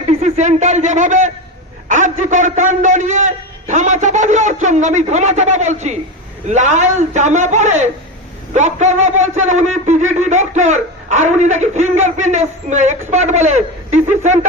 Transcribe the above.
DC central যেভাবে আরজিকর কাণ্ড নিয়ে ধামাচাপা দেওয়ার জন্য, আমি ধামাচাপা বলছি, লাল জামা পরে ডক্টররা বলছেন উনি পিজিটি ডক্টর, আর উনি নাকি ফিঙ্গারপ্রিন্ট এক্সপার্ট বলে ডিসি সেন্ট্রাল।